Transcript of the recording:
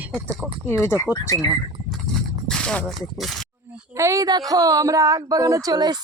এই তো কি ওইটা করছে না, দেখি। এই দেখো, আমরা আখ বাগানে চলে।